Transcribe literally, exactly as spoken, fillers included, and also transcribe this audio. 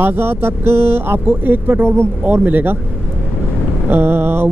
काजा तक आपको एक पेट्रोल पंप और मिलेगा। आ,